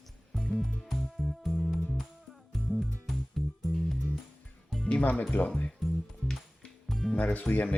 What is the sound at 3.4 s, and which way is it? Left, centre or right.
Music, centre.